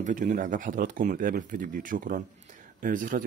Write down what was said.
الفيديو ينال إعجاب حضراتكم، ونتقابل في فيديو جديد. شكرا.